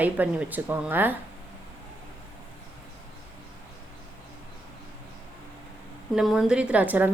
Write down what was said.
பண்ணி வச்சுக்கோங்க. இந்த முந்திரி திராட்சைலாம்.